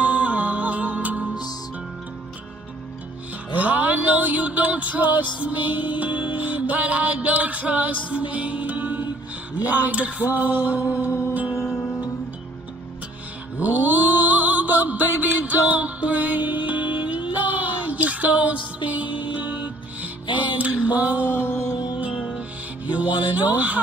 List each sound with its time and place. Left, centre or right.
0.0 s music: right
3.5 s music: right
11.1 s music: left
13.6 s mantra: right
21.3 s music: left
22.8 s speech: right